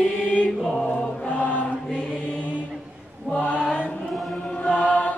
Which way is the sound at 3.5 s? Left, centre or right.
Left.